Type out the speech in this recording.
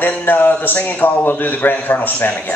Then the singing call will do the Grand Colonel Spin again.